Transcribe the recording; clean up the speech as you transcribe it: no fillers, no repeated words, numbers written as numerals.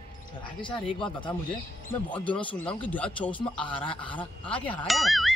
राकेश यार एक बात बता मुझे, मैं बहुत दिनों सुन रहा हूँ कि 2024 में आ रहा है, आ रहा, आ क्या रहा है यार?